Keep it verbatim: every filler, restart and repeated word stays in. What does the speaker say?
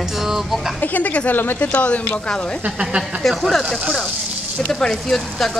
Tu boca. Hay gente que se lo mete todo de un bocado, ¿eh? Te juro, te juro. ¿Qué te pareció tu taco?